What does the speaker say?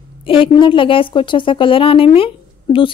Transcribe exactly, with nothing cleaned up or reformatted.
एक मिनट लगा इसको अच्छा सा कलर आने में। दूसरी।